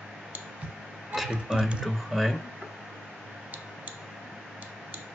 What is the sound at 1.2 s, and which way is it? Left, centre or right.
Speech, centre.